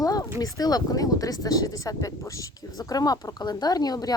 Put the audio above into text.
Вмістила в книгу 365 борщиків, зокрема про календарні обряди.